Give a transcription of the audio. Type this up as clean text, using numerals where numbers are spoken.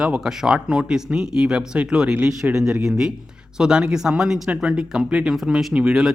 ఒక షార్ట్ నోటీస్ని ఈ వెబ్సైట్లో రిలీజ్ చేయడం జరిగింది. సో దానికి సంబంధించినటువంటి కంప్లీట్ ఇన్ఫర్మేషన్ ఈ వీడియోలో.